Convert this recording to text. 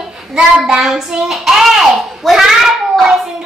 The Bouncing Egg. Hi, boys and